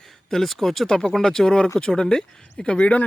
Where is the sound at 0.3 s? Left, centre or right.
Centre.